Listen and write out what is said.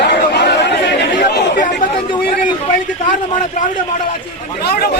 55 உயிர்கள் பலிக்கு காரணமான திராவிட மாடல் ஆட்சியை.